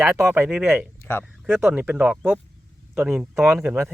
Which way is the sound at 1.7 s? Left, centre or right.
Right.